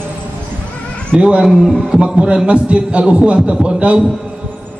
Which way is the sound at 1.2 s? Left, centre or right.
Centre.